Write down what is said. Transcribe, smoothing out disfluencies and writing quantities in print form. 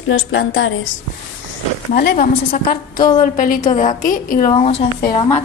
Los plantares, ¿vale? Vamos a sacar todo el pelito de aquí y lo vamos a hacer a